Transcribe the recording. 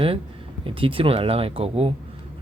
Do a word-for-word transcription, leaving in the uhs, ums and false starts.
디티로 날아갈 거고.